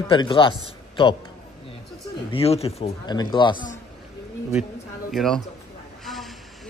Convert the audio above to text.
Glass top. Beautiful, and a glass with, you know.